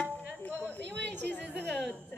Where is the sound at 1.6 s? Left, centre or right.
Left.